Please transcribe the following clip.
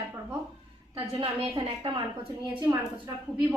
করব। তার জন্য আমি এখানে একটা মানকচু নিয়েছি। মানকচুটা খুবই